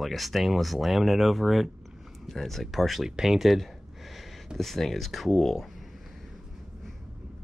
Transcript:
Like a stainless laminate over it, and it's like partially painted. This thing is cool.